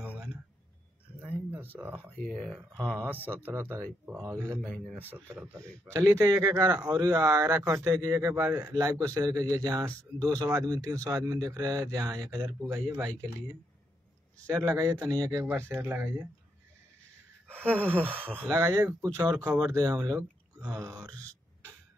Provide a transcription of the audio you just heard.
होगा ना? नहीं, बस ये हाँ 17 तारीख को, अगले महीने में 17 तारीख को। चलिए तो एक एक और आग्रह करते हैं कि एक एक बार लाइव को शेयर कीजिए। जहाँ 200 आदमी 300 आदमी देख रहे हैं, जहाँ 1000 पुगाइए भाई के लिए। शेयर लगाइए तो नहीं, एक एक बार शेयर लगाइए, लगाइए। कुछ और खबर दे हम लोग और।